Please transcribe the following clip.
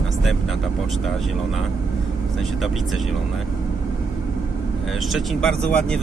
Następna ta poczta zielona, w sensie tablice zielone. Szczecin bardzo ładnie.